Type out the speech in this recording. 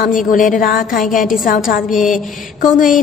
မြေကိုလည်း တံတားခိုင်ခံ့တည်ဆောက်ထားသဖြင့် ကုန်သွယ်ရေး